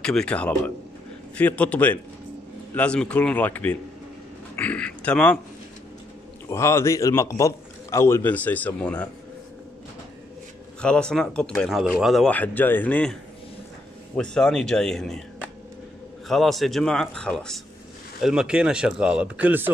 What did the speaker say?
الكهرباء في قطبين لازم يكونون راكبين، تمام. وهذه المقبض أو البنسة يسمونها. خلصنا قطبين، هذا هو، هذا واحد جاي هني والثاني جاي هني. خلاص يا جماعة، خلاص الماكينة شغالة بكل سهولة.